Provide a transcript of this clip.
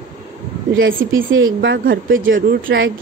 Recipe से एक बार घर पे ज़रूर ट्राई।